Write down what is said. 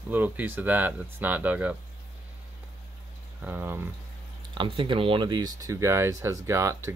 Little piece of that that's not dug up. I'm thinking one of these two guys has got to